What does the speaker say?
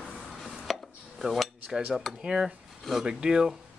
Gonna line these guys up in here, no big deal.